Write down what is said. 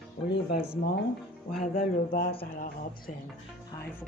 و l'évasement، وهذا le bas تاع la robe ثاني. هاي.